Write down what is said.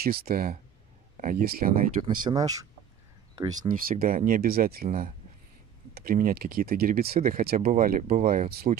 Чистая, если она идет на сенаж, то есть не всегда, не обязательно применять какие-то гербициды, хотя бывают случаи.